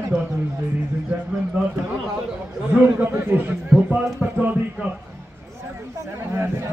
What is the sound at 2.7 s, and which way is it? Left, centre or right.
Speech, right.